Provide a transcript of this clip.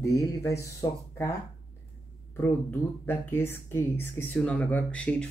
Dele, vai socar produto daqueles que esqueci o nome agora, cheio de.